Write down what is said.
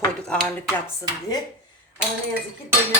Koyduk ağırlık yapsın diye. Ama ne yazık ki demir.